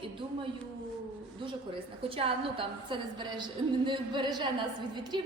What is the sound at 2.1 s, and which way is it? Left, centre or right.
A woman's voice, centre.